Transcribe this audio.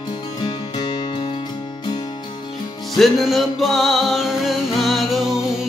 Sitting in a bar and I don't